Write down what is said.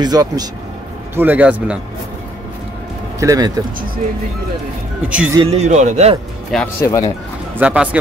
160 to'la gaz bilan. Kilometr. 350 yuradi. 350 yuraveradi. Yaxshi, mana запаска.